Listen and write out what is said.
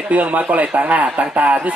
ꞌTương ꞌmá ꞌcọ đảy tang nả tang ta.